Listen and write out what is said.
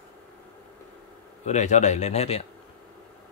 Cứ để cho đẩy lên hết đi ạ.